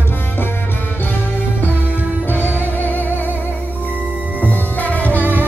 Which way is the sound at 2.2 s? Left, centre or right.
Left.